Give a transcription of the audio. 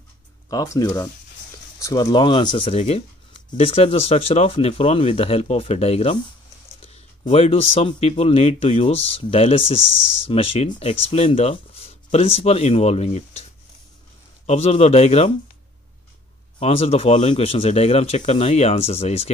Of neuron. उसके बाद long answers रहेंगे। Describe the structure of nephron with the help of a diagram. Why do some people need to use dialysis machine? Explain the principle involving it. Observe the diagram. Answer the following questions. Diagram check करना है, ये answers है इसके।